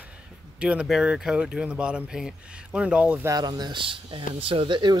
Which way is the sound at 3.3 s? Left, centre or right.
Right.